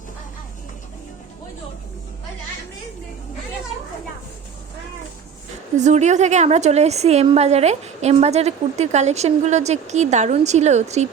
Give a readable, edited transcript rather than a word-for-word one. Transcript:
জুডিও থেকে আমরা চলে এসেছি এম বাজারে। এম বাজারে কুর্তির কালেকশনগুলো যে কি দারুণ ছিল, থ্রি।